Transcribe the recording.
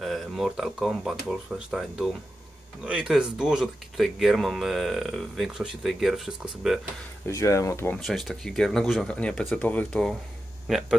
Mortal Kombat, Wolfenstein, Doom. No i to jest dużo takich tutaj gier, mam w większości tej gier wszystko sobie wziąłem, to mam część takich gier na górze, nie, PC-owych to nie,